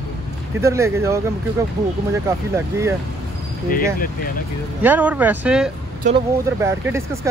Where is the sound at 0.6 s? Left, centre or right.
Centre.